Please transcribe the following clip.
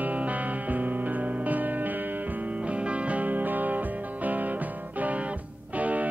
(no speech)